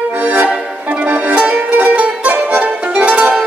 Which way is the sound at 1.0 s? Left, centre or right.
Right.